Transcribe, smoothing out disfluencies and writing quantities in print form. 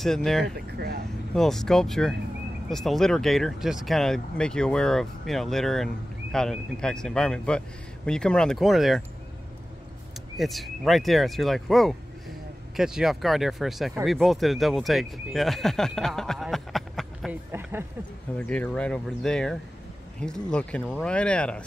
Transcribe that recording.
Sitting there, little sculpture. That's the Littergator, just to kind of make you aware of, you know, litter and how it impacts the environment. But when you come around the corner there, it's right there. So you're like, whoa, catch you off guard there for a second. We both did a double take. Yeah. God, hate that. Another gator right over there. He's looking right at us.